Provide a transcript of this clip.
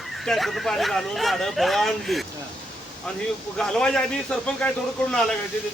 टँकरचं पाणी घालून झाडं फळं आणली आणि ही घालवायच्या आधी सरपंच काय थोडं करून आला काय ते.